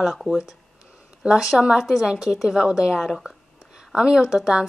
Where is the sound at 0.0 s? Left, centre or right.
Centre.